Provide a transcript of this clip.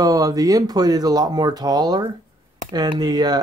So the input is a lot more taller, and the